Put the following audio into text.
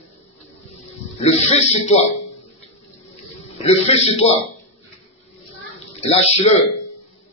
Le feu sur toi. Le feu sur toi. Lâche-le.